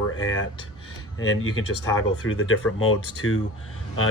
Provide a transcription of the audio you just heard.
We're at, and you can just toggle through the different modes to